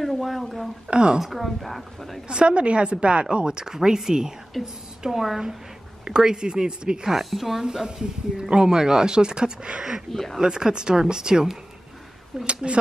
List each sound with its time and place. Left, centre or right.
0.0 s a sound: centre
0.8 s a woman's voice: right
1.2 s a woman's voice: centre
2.2 s a woman's voice: right
3.4 s speech: right
4.6 s a woman's voice: centre
5.0 s a woman's voice: centre
6.0 s speech: right
7.1 s a woman's voice: centre
7.5 s a woman's voice: right